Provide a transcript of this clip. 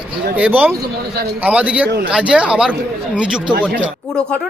এবং আমাদেরকে কাজে আবার নিযুক্ত করতে হবে। পুরো ঘটনা।